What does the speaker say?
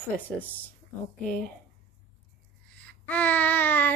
Faces. Okay.